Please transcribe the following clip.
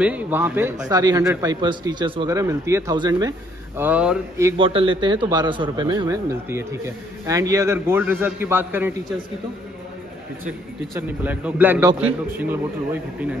में वहाँ पे सारी 100 पाइपर्स टीचर्स वगैरह मिलती है 1000 में, और एक बॉटल लेते हैं तो 1200 रुपये में हमें मिलती है, ठीक है। एंड ये अगर गोल्ड रिजर्व की बात करें टीचर्स की तो टीचर नहीं, black dog, black dog की? Black dog single बोतल वही 1500।